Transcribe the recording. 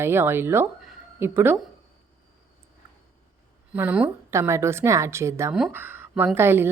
ఆయిల్లో. ఇప్పుడు మనము టమాటోస్ని యాడ్ చేద్దాము. వంకాయలు.